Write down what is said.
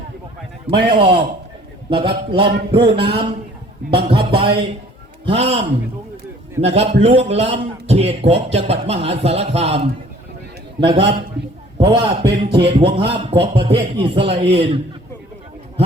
ไม่ให้ออกนะครับเรารู้น้ำบังคับไว้ห้าม นะครับล่วงล้ำเขตของจังหวัดมหาสารคาม นะครับ เพราะว่าเป็นเขตห่วงห้ามของประเทศอิสราเอล